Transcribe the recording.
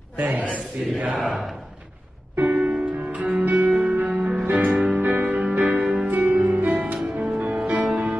Thanks be to God.